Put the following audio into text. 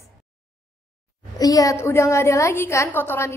Lihat, udah nggak ada lagi kan kotoran di